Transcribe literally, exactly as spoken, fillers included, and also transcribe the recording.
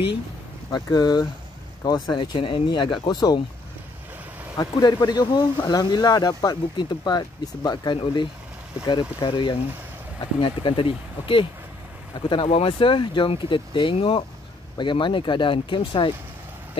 Maka kawasan H N N ni agak kosong. Aku daripada Johor, alhamdulillah dapat booking tempat disebabkan oleh perkara-perkara yang aku nyatakan tadi. Okey, aku tak nak buang masa, jom kita tengok bagaimana keadaan campsite.